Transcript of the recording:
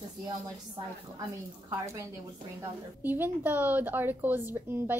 To see how much carbon they would bring out their. Even though the article was written by